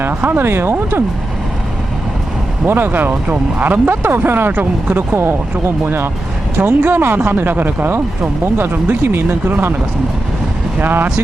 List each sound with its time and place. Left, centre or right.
0.2 s speech: right
2.6 s speech: right
4.5 s speech: right
5.1 s speech: right
6.6 s speech: right
6.9 s speech: right
10.8 s speech: right